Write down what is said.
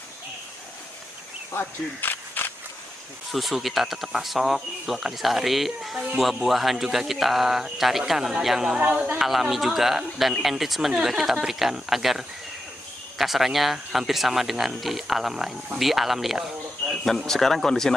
Susu kita tetap pasok 2 kali sehari, buah-buahan juga kita carikan yang alami juga, dan enrichment juga kita berikan agar kasarannya hampir sama dengan di alam lain, di alam liar. Dan sekarang kondisi